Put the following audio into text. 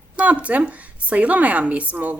Ne yaptım? Sayılamayan bir isim olduğu